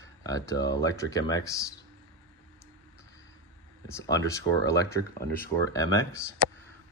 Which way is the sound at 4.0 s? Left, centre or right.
Centre.